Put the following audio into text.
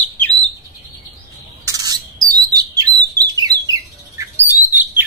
(no speech)